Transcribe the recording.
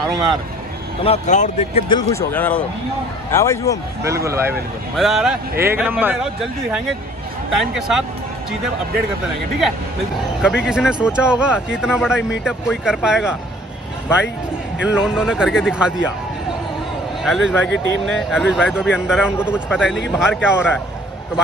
यार इतना क्राउड देख के दिल खुश हो गया मेरा तो। है भाई शुभम? बिल्कुल भाई बिल्कुल, मजा आ रहा है एक नंबर। जल्दी दिखाएंगे, टाइम के साथ चीजें अपडेट करते रहेंगे, ठीक है। कभी किसी ने सोचा होगा कि इतना बड़ा मीटअप कोई कर पाएगा? भाई इन लोगों ने करके दिखा दिया। एलविश भाई की टीम ने। एलविश भाई तो अभी अंदर है, उनको तो कुछ पता ही नहीं कि बाहर क्या हो रहा है। तो।